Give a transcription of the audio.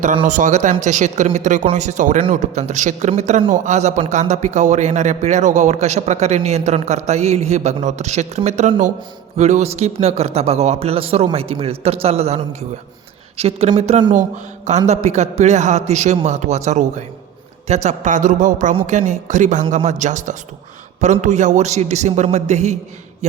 मित्रांनो, स्वागत आहे आमच्या शेतकरी मित्र 1994 यूट्यूब चॅनल. शेतकरी मित्रांनो, आज आपण कांदा पिकावर येणाऱ्या पिळ्या रोगावर कशा प्रकारे नियंत्रण करता येईल हे बघणार आहोत. तर शेतकरी मित्रांनो, व्हिडिओ स्किप न करता बघावं, आपल्याला सर्व माहिती मिळेल. तर चला जाणून घेऊया. शेतकरी मित्रांनो, कांदा पिकात पिळ्या हा अतिशय महत्त्वाचा रोग आहे. त्याचा प्रादुर्भाव प्रामुख्याने खरीप हंगामात जास्त असतो, परंतु यावर्षी डिसेंबरमध्येही.